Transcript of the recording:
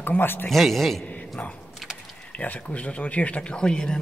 Ako mastek. Hej, hej. No. Ja sa kus do toho tiež takto chodí jeden.